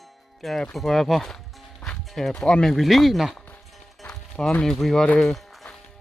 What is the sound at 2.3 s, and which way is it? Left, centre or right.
Speech, centre.